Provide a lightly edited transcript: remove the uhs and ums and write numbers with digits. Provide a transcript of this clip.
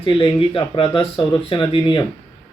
लैंगिक अपराधास संरक्षण अधिनियम.